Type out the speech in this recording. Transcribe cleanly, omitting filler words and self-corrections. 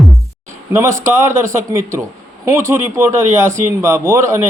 નમસ્કાર દર્શક મિત્રો, હું છું રિપોર્ટર યાસીન ભાભોર અને.